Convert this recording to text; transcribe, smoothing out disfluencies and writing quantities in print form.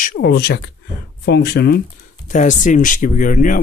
Olacak. Fonksiyonun tersiymiş gibi görünüyor.